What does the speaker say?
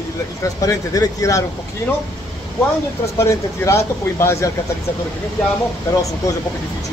Il trasparente deve tirare un pochino. Quando il trasparente è tirato, poi in base al catalizzatore che mettiamo, però sono cose un po' più difficili.